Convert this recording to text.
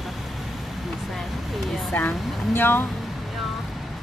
Buổi sáng thì Buổi sáng ăn nho. Nho.